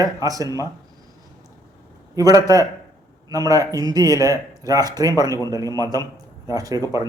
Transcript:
ആ സിനിമ ഇവിടുത്തെ നമ്മുടെ ഇന്ത്യയിലെ രാഷ്ട്രീയം പറഞ്ഞുകൊണ്ട് അല്ലെങ്കിൽ മതം രാഷ്ട്രീയമൊക്കെ.